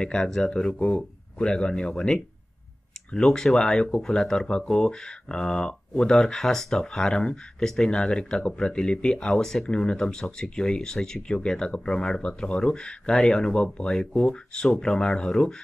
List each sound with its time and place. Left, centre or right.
0.0 s speech: centre